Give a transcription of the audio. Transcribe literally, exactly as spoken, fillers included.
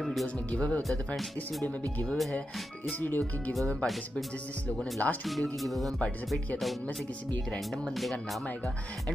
Videos में give away होता है, तो फ्रेंड्स इस वीडियो में भी गिव अवे है। तो इस वीडियो की गिव अवे में पार्टिसिपेट जिस जिस लोगों ने लास्ट वीडियो की गिव अवे में पार्टिसिपेट किया था उनमें से किसी भी एक रैंडम बंदे का नाम आएगा। एंड।